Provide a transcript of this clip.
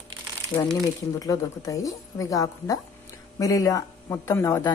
ఇవన్నీ మీకు ఇందులో దొరుకుతాయి. అవి కాకుండా మీరు ఇలా మొత్తం.